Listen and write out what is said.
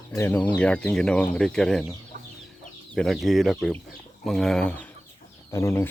Ayan ang aking ginawang wrecker yan. No? Pinaghila ko yung mga ano ng